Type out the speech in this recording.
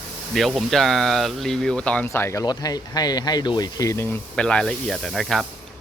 เดี๋ยวผมจะรีวิวตอนใส่กับรถให้ดูอีกทีนึงเป็นรายละเอียดนะครับ